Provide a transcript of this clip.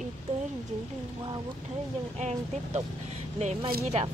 Y tế giữ đi qua quốc thế dân an. Tiếp tục niệm A Di Đà.